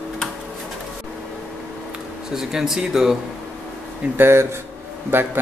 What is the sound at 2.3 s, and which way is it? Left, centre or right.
Speech, centre.